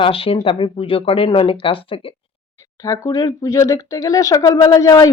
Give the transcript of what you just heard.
আসেন, তারপরে পুজো করেন, অনেক কাজ থাকে। ঠাকুরের পুজো দেখতে গেলে সকালবেলা যাওয়াই।